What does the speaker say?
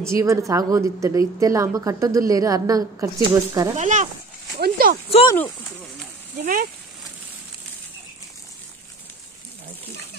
ಜೀವನ ಸಾಗೋದಿತ್ತಂಡು. ಇತ್ತೆಲ್ಲ ಅಮ್ಮ ಕಟ್ಟೊಂದುಲ್ಲೇರು ಅರ್ನ ಖರ್ಚಿಗೋಸ್ಕರ. ಸೋನು.